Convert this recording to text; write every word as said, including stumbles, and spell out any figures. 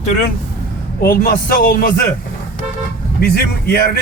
Sektörün olmazsa olmazı. Bizim yerli.